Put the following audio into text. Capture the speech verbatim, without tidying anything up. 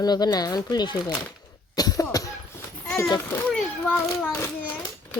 হবে না, এখন পুলিশ হবে। ঠিক আছে। পুলিশ ভালো লাগে।